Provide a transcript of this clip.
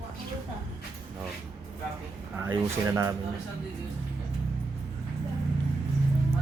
Oh. Ayusin na namin.